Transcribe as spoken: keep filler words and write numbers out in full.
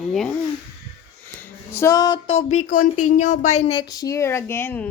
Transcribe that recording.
Ayan. So, to be continue by next year again.